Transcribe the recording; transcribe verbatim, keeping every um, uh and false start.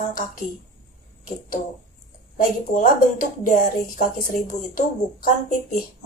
Kaki gitu. Lagi pula bentuk dari kaki seribu itu bukan pipih.